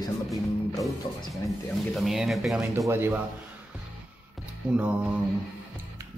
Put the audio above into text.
Productos, básicamente. Aunque también el pegamento puede llevar unos